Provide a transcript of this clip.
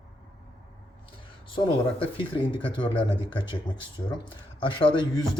Son olarak da filtre indikatörlerine dikkat çekmek istiyorum. Aşağıda yüzde